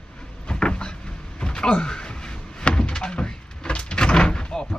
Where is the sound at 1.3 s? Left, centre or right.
Left.